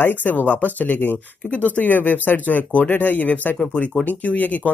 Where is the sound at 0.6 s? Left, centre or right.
Left.